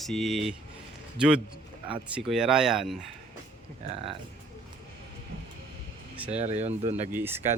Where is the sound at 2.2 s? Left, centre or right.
Centre.